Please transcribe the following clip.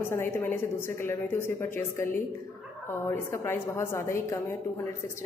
पसंद आई तो मैंने इसे दूसरे कलर में थी उसे परचेज़ कर ली और इसका प्राइस बहुत ज़्यादा ही कम है, 269।